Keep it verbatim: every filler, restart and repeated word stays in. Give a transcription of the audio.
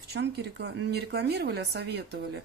Девчонки реклам... не рекламировали, а советовали.